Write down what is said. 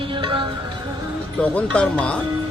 তখন তার মা।